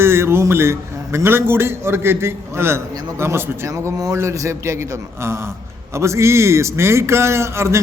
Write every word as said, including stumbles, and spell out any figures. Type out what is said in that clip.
റൂമിൽ നിങ്ങളും കൂടി അവർ കയറ്റി അല്ല നമുക്ക് താമസിപ്പിച്ചു. നമുക്ക് മുകളിലൊരു സേഫ്റ്റി ആക്കി തന്നു. ആ ആ. അപ്പൊ ഈ സ്നേഹിക്കാൻ അറിഞ്ഞ.